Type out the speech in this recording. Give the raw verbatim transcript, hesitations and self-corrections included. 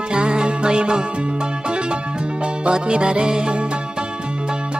تنهاییمو باد می‌بره.